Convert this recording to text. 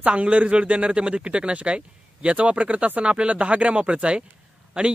चांगलं रिझल्ट देणार त्यामध्ये कीटकनाशक आहे. याचा वापर करत असताना आपल्याला 10 ग्रॅम वापरायचा आहे आणि.